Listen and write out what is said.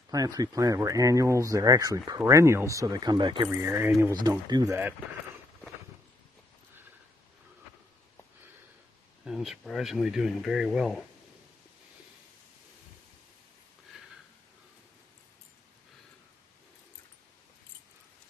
Plants we planted were annuals. They're actually perennials, so they come back every year. Annuals don't do that. And surprisingly doing very well.